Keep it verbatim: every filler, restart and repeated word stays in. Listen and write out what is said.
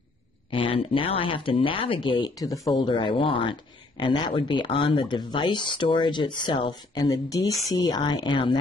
And now I have to navigate to the folder I want, and that would be on the device storage itself and the D C I M.